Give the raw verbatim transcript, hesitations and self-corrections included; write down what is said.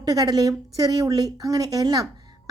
കടലയും ചെറിയ ഉള്ളി അങ്ങനെ എല്ലാം.